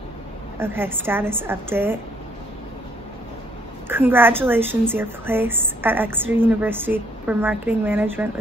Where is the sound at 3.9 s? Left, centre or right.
Centre.